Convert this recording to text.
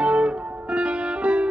(no speech)